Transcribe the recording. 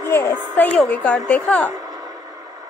ये सही हो गई कार्ड देखा।